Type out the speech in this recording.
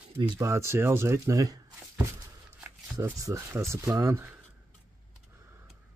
These bad cells out now. So that's the plan.